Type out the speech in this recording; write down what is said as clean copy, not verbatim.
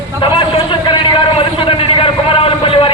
సభా శివశంకర్ రెడ్డి గారు, మధుసూదన్ రెడ్డి గారు, కుమారావులపల్లి వారి.